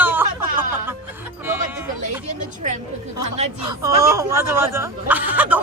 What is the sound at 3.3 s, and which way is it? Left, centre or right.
Speech, right.